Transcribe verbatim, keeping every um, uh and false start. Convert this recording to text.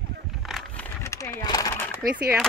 Okay, y'all. Let me see your